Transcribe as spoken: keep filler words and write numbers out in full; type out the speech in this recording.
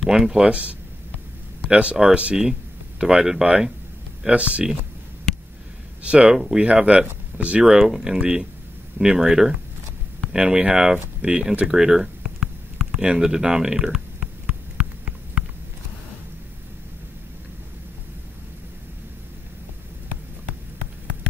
one plus S R C divided by S C. So we have that zero in the numerator, and we have the integrator in the denominator.